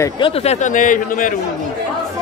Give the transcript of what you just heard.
Canto sertanejo número 1.